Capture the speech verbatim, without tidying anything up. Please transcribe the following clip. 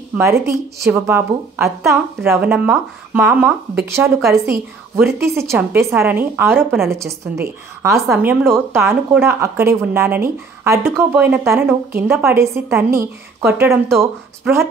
మరిది శివబాబు, అత్త రవణమ్మ, మామ భిక్షాలు కలిసి ఉరితీసి చంపేశారని ఆరోపణలు చేస్తుంది. ఆ సమయంలో తాను కూడా అక్కడే ఉన్నానని, అడ్డుకోబోయిన తనను కింద పడేసి తన్ని కొట్టడంతో స్పృహ.